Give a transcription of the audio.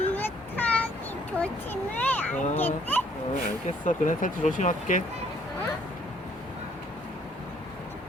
타기 조심해, 알겠지? 어, 알겠어. 그네 탈 때 조심할게.